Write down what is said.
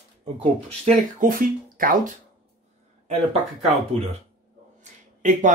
Een kop sterke koffie, koud. En een pak cacaopoeder. Ik maak